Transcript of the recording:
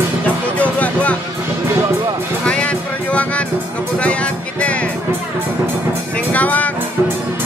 Jam 7.22. 7.22. Lumayan perjuangan kebudayaan kita. Singkawang.